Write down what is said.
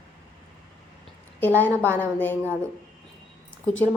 ఇలా అయినా బాగానే ఉంది, ఏం కాదు. కుర్చీలు.